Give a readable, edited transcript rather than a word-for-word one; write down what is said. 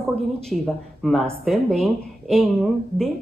Cognitiva, mas também em um